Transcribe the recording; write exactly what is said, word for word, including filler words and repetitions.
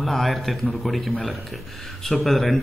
ஆயிரத்தி எட்நூறு கோடிக்கு மேலே இருக்குது. ஸோ இப்போ ரெண்டு.